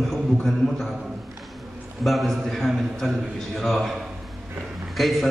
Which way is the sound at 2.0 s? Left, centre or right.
Centre.